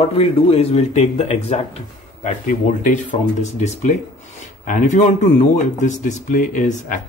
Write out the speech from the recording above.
What we'll do is we'll take the exact battery voltage from this display. And if you want to know if this display is